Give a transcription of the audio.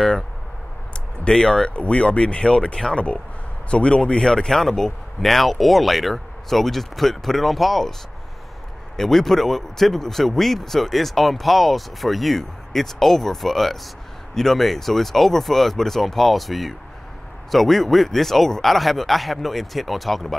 We are being held accountable. So we don't want to be held accountable now or later. So we just put it on pause. And we put it typically, so it's on pause for you. It's over for us. You know what I mean? So it's over for us, but it's on pause for you. So we this over. I have no intent on talking about